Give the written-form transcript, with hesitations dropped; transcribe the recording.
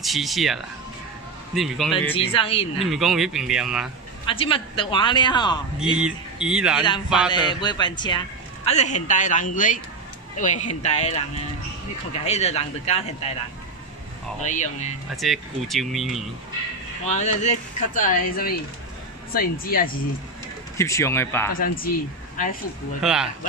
齐写啦。你毋是讲本期上映。你毋是讲有彼边念吗？啊，这马就换了吼。宜兰发的尾班车，啊，这现代人咧画现代的人啊，你看起来彼个人就佮现代人无一样的。啊，这旧情绵绵。哇，这较早的啥物摄影机啊是翕相的吧？照相机，爱复古的。好啊。